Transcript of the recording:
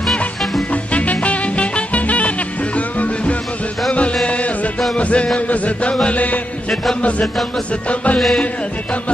Se tambalea, se tambalea, se tambalea, se tambalea.